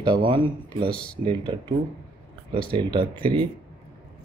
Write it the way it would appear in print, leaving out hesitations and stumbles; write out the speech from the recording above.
Delta 1 plus delta 2 plus delta 3।